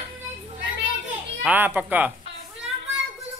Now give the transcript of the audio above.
हाँ पक्का।